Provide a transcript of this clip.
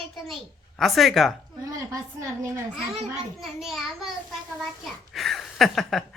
नाही. असं आहे का? आम्हाला पाचणार नाही म्हणा, सारखं भारी. नाही, आम्हाला सारखं वाचा.